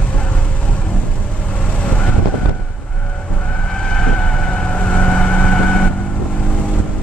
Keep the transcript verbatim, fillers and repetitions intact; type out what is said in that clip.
(no speech)